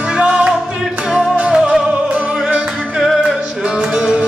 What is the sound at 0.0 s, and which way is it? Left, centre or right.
Music, centre.